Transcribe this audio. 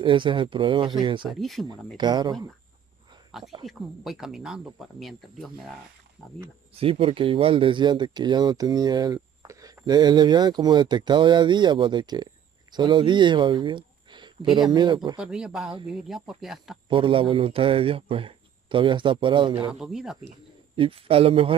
Ese es el problema, Eso es fíjese. carísimo, la medicina Caro. Buena. Así es como voy caminando para mientras Dios me da la vida. Sí, porque igual decían de que ya no tenía él. Le habían como detectado ya días, pues, de que solo días iba a vivir. Pero mira, pues, el doctor días vas a vivir ya porque ya está por la voluntad de Dios, pues, todavía está parado, mira. Dando vida, fíjese. Y a lo mejor.